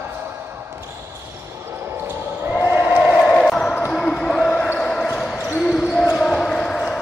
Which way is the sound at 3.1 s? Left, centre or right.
Centre.